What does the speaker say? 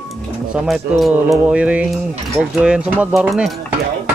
Sama itu lower ring, ball joint semua baru nih. Ya.